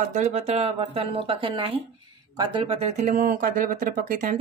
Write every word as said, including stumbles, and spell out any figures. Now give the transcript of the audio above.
କଦଳୀ ପତ୍ର ବର୍ତ୍ତମାନ ମୋ ପାଖରେ ନାହିଁ। କଦଳୀ ପତ୍ର ଥିଲେ ମୁଁ କଦଳୀ ପତ୍ର ପକାଇଥାନ୍ତି।